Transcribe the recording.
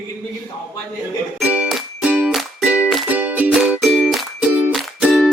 बेगीन बेगीन खावपाचें.